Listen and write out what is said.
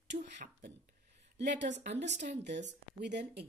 to happen. Let us understand this with an example.